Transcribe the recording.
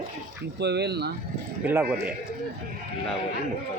30,000నా. పిల్ల గొర్రె, పిల్ల గొర్రె 30.